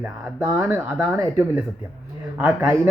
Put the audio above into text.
അതാണ് ഏറ്റവും വലിയ സത്യം. ആ.